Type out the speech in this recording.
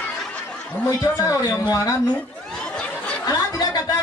Mũingĩ ona ũrĩa mwaganu. Arathire.